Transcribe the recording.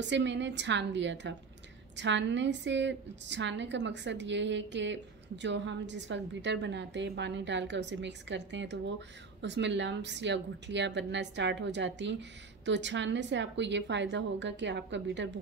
उसे मैंने छान लिया था। छानने का मकसद ये है कि जो हम जिस वक्त बीटर बनाते हैं, पानी डालकर उसे मिक्स करते हैं तो वो उसमें लम्प्स या गुठलियाँ बनना स्टार्ट हो जाती हैं। तो छानने से आपको ये फ़ायदा होगा कि आपका बीटर।